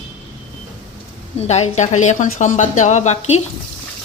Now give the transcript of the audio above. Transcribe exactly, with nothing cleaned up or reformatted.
ডালটা খালি এখন সম্বাদ দেওয়া বাকি।